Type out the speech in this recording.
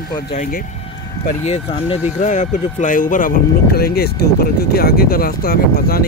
पहुंच जाएंगे। पर ये सामने दिख रहा है आपको जो फ्लाईओवर, अब हम लोग चलेंगे इसके ऊपर, क्योंकि आगे का रास्ता हमें पता नहीं।